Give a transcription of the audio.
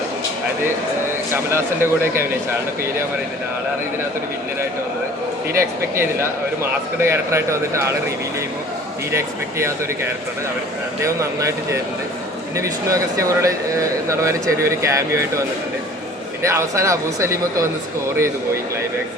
അതായത് കമൽഹാസന്റെ കൂടെയൊക്കെ അഭിനയിച്ച ആളുടെ പേര് ഞാൻ പറയുന്നില്ല. ആളാണ് ഇതിനകത്തൊരു വില്ലനായിട്ട് വന്നത്. തീരെ എക്സ്പെക്ട് ചെയ്തില്ല. ഒരു മാസ്ക്ഡ് ക്യാരക്ടറായിട്ട് വന്നിട്ട് ആൾ റിവീൽ ചെയ്യുമ്പോൾ തീരെ എക്സ്പെക്ട് ചെയ്യാത്തൊരു ക്യാരക്ടറാണ്. അദ്ദേഹം നന്നായിട്ട് ചെയ്തിട്ടുണ്ട്. പിന്നെ വിഷ്ണു അഗസ്ത്യ പോലുള്ള നടന്മാർ ചെറിയൊരു ക്യാമിയോ ആയിട്ട് വന്നിട്ടുണ്ട്. പിന്നെ അവസാനം അബൂ സലീമൊക്കെ വന്ന് സ്കോർ ചെയ്ത് പോയി ക്ലൈമാക്സ്.